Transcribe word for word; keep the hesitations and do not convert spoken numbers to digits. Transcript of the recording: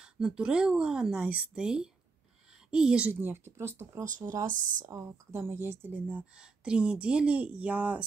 Naturella, Nice Day и ежедневки. Просто в прошлый раз, когда мы ездили на три недели, я